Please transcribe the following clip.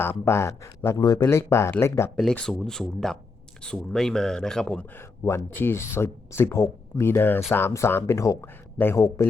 3 8 หลักหน่วยเป็นเลข 8 เลขดับเป็นเลข 0 0 ดับ 0 ไม่มานะครับผมวันที่10 16 มีนา 3 3 เป็น 6 ได้ 6 เป็น